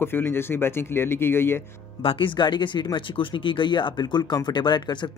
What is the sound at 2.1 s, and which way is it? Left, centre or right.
Speech, left.